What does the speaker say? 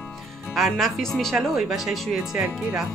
আর নাফিস মিশালও ওই বাসায় শুয়েছে আর কি।